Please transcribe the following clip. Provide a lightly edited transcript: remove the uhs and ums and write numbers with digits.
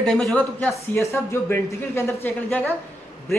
Damage होगा तो क्या सीएसएफ जो वेंट्रिकल के अंदर चेक जाएगा?